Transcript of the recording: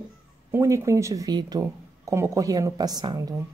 único indivíduo, como ocorria no passado.